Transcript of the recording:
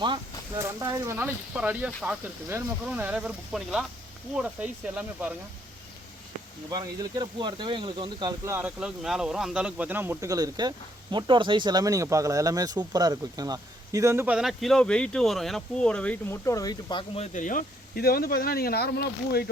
இல்லை 2000 வேணாலும் இப்போ ரெடியாக ஸ்டாக் இருக்குது. வேணுமக்களும் நிறைய பேர் புக் பண்ணிக்கலாம். பூவோட சைஸ் எல்லாமே பாருங்கள். இங்கே பாருங்கள், இதில் இருக்கிற பூ அறுத்தவே எங்களுக்கு வந்து 1/4 கிலோ அரை கிலோவுக்கு மேலே வரும். அந்த அளவுக்கு பார்த்தீங்கன்னா மொட்டுகள் இருக்குது. மொட்டோட சைஸ் எல்லாமே நீங்கள் பார்க்கலாம், எல்லாமே சூப்பராக இருக்குது. ஓகேங்களா? இது வந்து பார்த்தீங்கன்னா கிலோ வெயிட்டும் வரும். ஏன்னா பூவோட வெயிட், மொட்டோட வெயிட் பார்க்கும்போதே தெரியும். இது வந்து பார்த்தீங்கன்னா நீங்கள் நார்மலாக பூ வெயிட்.